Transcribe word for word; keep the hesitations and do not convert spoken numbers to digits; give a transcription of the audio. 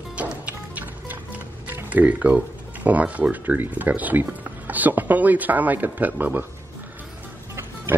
There you go. Oh, my floor's dirty. We gotta sweep. It's the only time I could pet Bubba.